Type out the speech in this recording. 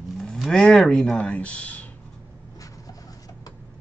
Very nice.